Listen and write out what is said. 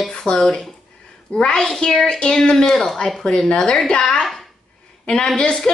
Floating. Right here in the middle, I put another dot, and I'm just going